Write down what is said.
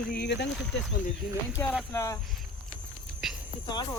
ఈ విధంగా చుట్టేసుకుంది. దీన్ని ఏం చేయాలి అసలు? ఈ తోట.